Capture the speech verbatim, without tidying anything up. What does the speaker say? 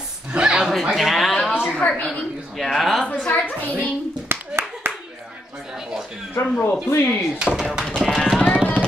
Open now. Is your heart beating? Yeah. His heart's beating. Drum roll, please. Open now.